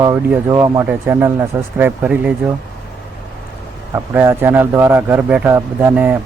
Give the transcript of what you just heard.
Video જોવા માટે ચેનલને સબસ્ક્રાઈબ કરી લેજો. આપણે આ ચેનલ દ્વારા ઘર બેઠા બધાને.